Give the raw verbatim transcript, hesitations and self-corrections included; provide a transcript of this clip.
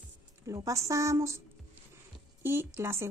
Lo pasamos y la segunda.